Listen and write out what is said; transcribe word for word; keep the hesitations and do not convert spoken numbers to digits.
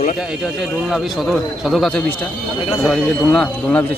এটা এটা হচ্ছে দোলনা ব্রিজ, সদর সদর কাছে ব্রিজটা, দোলনা দোলনা ব্রিজ।